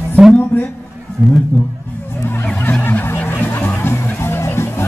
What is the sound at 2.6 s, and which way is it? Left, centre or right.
Music, left.